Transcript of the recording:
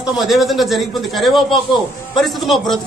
అదే విధంగా జరిగిపోయింది. కరివేపాకు పరిస్థితి మా బ్రతుకు.